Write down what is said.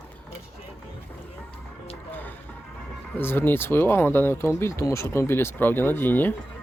Зверніть свою увагу на даний автомобіль, тому що автомобілі справді надійні.